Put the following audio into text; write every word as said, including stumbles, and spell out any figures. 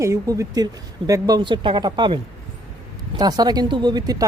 এই উপবৃত্তির ব্যাক বাউন্সের টাকাটা পাবেন। তাছাড়া কিন্তু উপবৃত্তির টাকা।